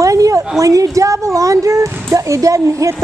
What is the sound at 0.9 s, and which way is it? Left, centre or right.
A child's voice, right.